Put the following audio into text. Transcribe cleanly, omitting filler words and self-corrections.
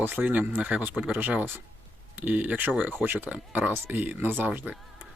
Благословіння, нехай Господь береже вас. І якщо ви хочете раз і назавжди.